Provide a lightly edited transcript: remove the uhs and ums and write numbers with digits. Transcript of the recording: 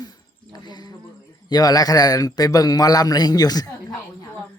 อย่าว่าแล้ว ขนาดไปเบิ่งหมอลำแล้วยังหยุด